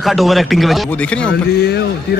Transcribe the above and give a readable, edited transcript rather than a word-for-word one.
Cut over acting के वजह। वो देख रहे हैं ऊपर? ये होती।